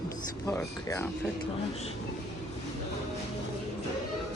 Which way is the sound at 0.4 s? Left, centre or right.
Centre.